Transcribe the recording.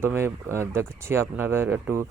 প্রথমে দেখাচ্ছি আপনাদের একটু।